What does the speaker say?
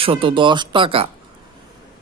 110 টাকা।